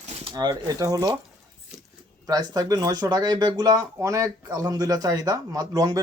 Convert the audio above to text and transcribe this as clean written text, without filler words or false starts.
আর এটা হলো প্রাইস থাকবে 900 টাকা। এই ব্যাগগুলা অনেক আলহামদুলিল্লাহ চাহিদা, লং।